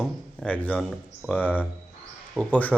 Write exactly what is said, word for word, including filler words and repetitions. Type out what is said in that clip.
একজন উপ।